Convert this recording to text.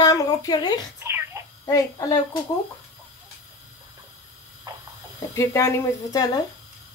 Camera op je richt. Hé, hallo koekoek. Heb je het nou niet meer te vertellen?